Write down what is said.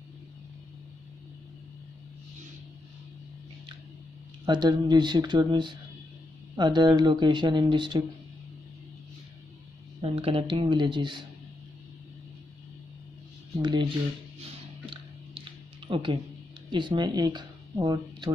Other district road means other location in district and connecting villages, villager. Okay, इसमें एक और थोड़ी।